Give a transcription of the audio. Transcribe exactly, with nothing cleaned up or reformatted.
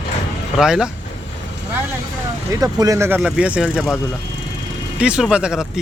राहायला इथं फुलेनगरला बी S N एलच्या बाजूला. तीस रुपयाचा करा, तीस.